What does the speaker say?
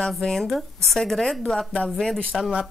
Da venda, o segredo do ato da venda está no ato.